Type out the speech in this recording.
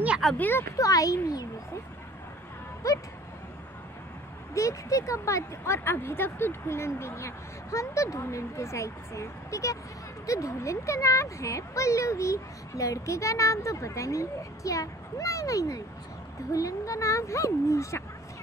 ये अभी तक तो आई नहीं है वैसे, बट देखते कब आते। और अभी तक तो दुल्हन भी नहीं आई। हम तो दुल्हन के साइड से हैं, ठीक है। तो दुल्हन का नाम है पल्लवी, लड़के का नाम तो पता नहीं क्या। नहीं नहीं नहीं, दुल्हन का नाम है निशा।